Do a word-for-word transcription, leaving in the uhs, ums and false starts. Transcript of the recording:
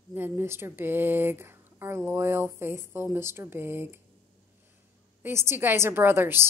And then Mister Big, our loyal, faithful Mister Big. These two guys are brothers.